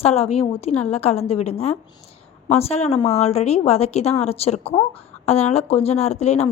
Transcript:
மசாலாவையும் ஊற்றி நல்லா கலந்து விடுங்க. மசாலா நம்ம ஆல்ரெடி வதக்கி தான் அரைச்சிருக்கோம். அதனால் கொஞ்ச நேரத்துலேயே.